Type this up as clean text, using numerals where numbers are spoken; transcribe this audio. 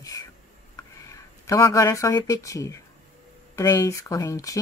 Então, agora é só repetir. 3 correntinhas.